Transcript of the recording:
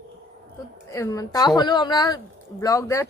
তো তা হলেও আমরা ব্লগ দেওয়ার।